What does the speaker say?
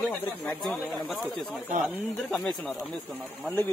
అందరికి maximum numbers వచ్చేస్తున్నారు sir. అందరికి అమ్మేస్తున్నారు. మళ్ళీ.